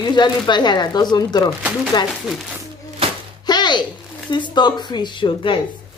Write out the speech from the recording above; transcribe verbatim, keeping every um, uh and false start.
Usually buy here that doesn't draw. Look at it. Hey, see stockfish, oh guys.